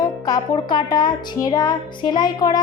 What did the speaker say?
কাপড় কাটা, ছেঁড়া, সেলাই করা।